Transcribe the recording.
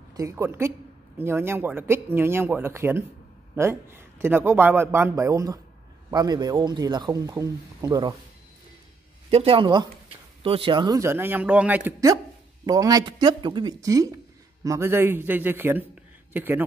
Thì cái cuộn kích, nhiều anh em gọi là kích, nhiều anh em gọi là khiển. Đấy, thì là có 37 ôm thôi. 37 ôm thì là không được rồi. Tiếp theo nữa, tôi sẽ hướng dẫn anh em đo ngay trực tiếp, chỗ cái vị trí mà cái dây khiển.